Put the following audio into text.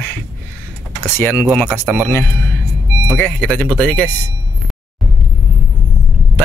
Kesian gua sama customernya. Oke, kita jemput aja guys.